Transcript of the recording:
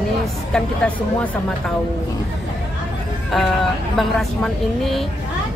Ini kan kita semua sama tahu, Bang Razman ini.